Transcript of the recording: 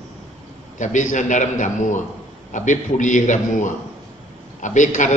T'a be gendarme dãmbẽ wã, a be police rãmbẽ wã, a be kãd.